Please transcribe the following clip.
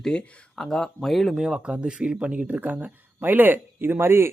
அங்கே மயிலுமே உக்காந்து ஃபீல் பண்ணிக்கிட்டு இருக்காங்க. மயிலு, இது மாதிரி.